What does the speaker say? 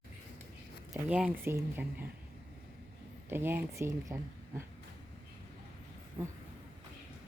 จะแย่งซีนกันค่ะ จะแย่งซีนกันอ่ะ